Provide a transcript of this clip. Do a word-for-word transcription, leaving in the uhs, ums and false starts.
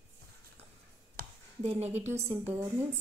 Their negative symbol means.